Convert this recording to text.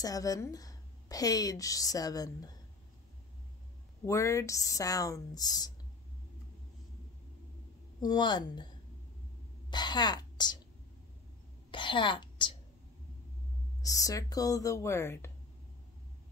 7, page 7. Word sounds. 1. Pat, pat. Circle the word.